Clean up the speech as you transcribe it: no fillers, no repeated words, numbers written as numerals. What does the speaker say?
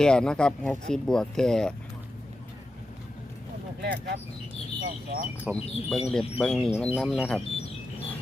แท้นะครับ60บวกแท้ ลูกแรกครับ ท้องสอง ผมเบิ้งเด็บเบิ้งหนีมันน้ำนะครับ